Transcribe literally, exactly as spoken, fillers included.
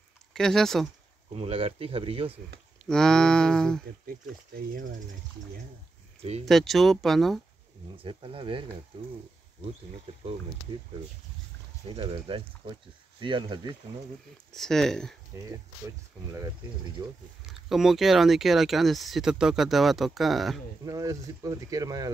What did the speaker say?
¿Qué es eso? Como lagartija brilloso. Ah. Si te picas te lleva la chillada. Sí. Te chupa, ¿no? No sepa la verga, tú, Guti, no te puedo mentir, pero sí, la verdad, esos coches. Sí, ya los has visto, ¿no, Guti? Sí. Sí, esos coches como lagartija brillosos. Como quiera, donde quiera que andes, si te toca, te va a tocar. No, eso sí, pues, donde quiera más.